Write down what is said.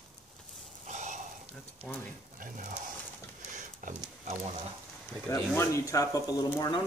That's plenty. I know. I want to make that one you top up a little more. No.